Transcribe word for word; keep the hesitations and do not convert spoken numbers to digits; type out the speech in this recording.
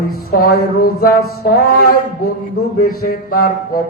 ছয় রোজা ছয় বন্ধু বেশে তার।